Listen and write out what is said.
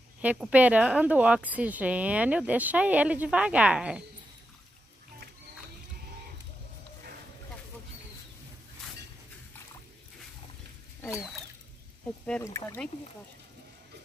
Recuperando o oxigênio, deixa ele devagar. Aí, recuperou, tá bem aqui de baixo.